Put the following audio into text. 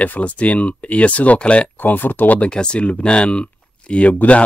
Ee Falastiin iyo sidoo kale koonfurta waddankaasi Lubnaan iyo gudaha.